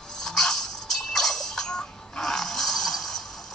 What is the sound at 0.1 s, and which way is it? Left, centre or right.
Music, centre.